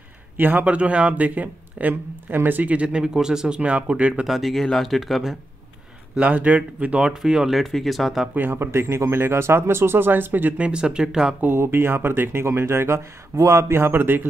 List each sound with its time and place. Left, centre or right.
0.4 s speech: right
0.7 s speech: right
3.0 s speech: centre
4.3 s speech: centre
6.1 s speech: right
7.1 s speech: centre
7.5 s speech: centre
8.4 s speech: right
8.7 s speech: right
10.6 s speech: centre
11.4 s speech: right